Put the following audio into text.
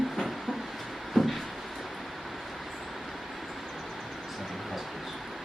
Second hospitals.